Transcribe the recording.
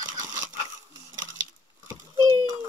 Whee!